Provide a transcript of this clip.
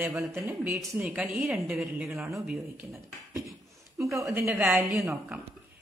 അതേപോലെ തന്നെ ബീഡ്സ് നീക്കാൻ ഈ രണ്ട് വിരലുകളാണ് ഉപയോഗിക്കുന്നത്. നമുക്ക് ഇതിന്റെ വാല്യൂ നോക്കാം.